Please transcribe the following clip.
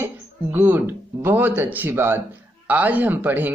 Good, बहुत अच्छी बात। आज हम पढ़ेंगे।